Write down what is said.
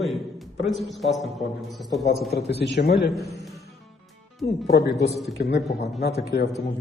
І, в принципі, з класним пробігом. Це 123 тисячі милі. Ну, пробіг досить таки непоганий на такий автомобіль.